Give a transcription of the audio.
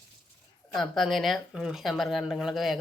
അപ്പം അങ്ങനെ ഞാൻ പറഞ്ഞ കണ്ടങ്ങളൊക്കെ വേഗം.